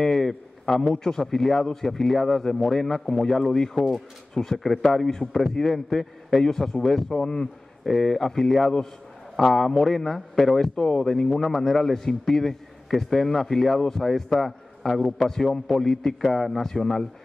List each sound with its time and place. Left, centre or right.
0.0 s a man's voice: centre
11.2 s a man's voice: centre